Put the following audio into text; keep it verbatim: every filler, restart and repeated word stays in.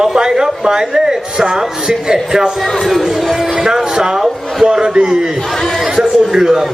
ต่อไปครับหมายเลข สามสิบเอ็ด ครับ นางสาววรดี สกุลเรือง